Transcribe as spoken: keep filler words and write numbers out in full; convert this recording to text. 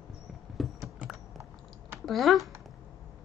Dobra.